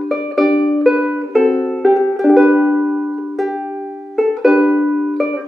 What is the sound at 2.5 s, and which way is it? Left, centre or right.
Music, right.